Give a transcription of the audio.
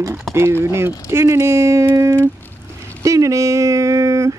Do, do, do, do, do. Do, do, do.